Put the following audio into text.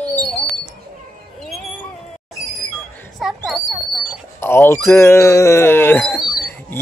Şapka, şapka. 6.